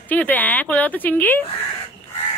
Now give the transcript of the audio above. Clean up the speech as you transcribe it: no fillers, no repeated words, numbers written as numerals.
চিঙ্গি তো হ্যাঁ করে দাও তো চিঙ্গি।